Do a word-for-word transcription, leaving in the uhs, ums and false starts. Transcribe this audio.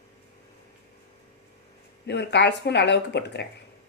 இது ஒரு கால் ஸ்பூன் அளவுக்கு போட்டுக்கிறேன்.